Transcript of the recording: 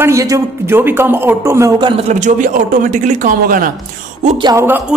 ये जो भी काम ऑटो में होगा, मतलब जो भी ऑटोमेटिकली काम होगा ना, वो क्या होगा,